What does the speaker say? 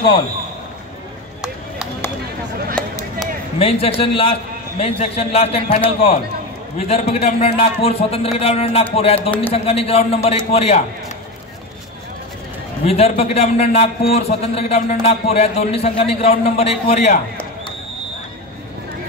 Call. Main section last, main section last and final call. Vidarbha क्रीडा मंडळ नागपूर, स्वतंत्र क्रीडा मंडळ नागपूर या दोन्ही संघांनी ग्राउंड नंबर 1 वर या. विदर्भ क्रीडा मंडळ नागपूर, स्वतंत्र क्रीडा मंडळ नागपूर या दोन्ही संघांनी ग्राउंड नंबर 1 वर या.